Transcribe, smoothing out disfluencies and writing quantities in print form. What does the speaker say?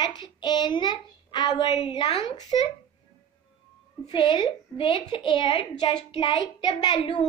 In our lungs fill with air just like the balloon.